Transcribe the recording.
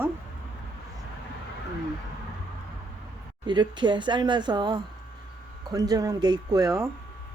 이렇게 삶아서 건져 놓은 게 있고요.